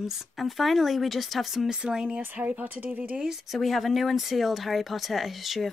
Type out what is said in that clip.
And finally, we just have some miscellaneous Harry Potter DVDs. So we have a new and sealed Harry Potter: A History of